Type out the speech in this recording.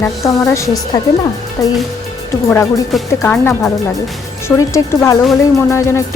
তো আমার আর শেষ থাকে না, তাই একটু ঘোরাঘুরি করতে কার না ভালো লাগে। শরীরটা একটু ভালো হলেই মনে হয় যেন একটু।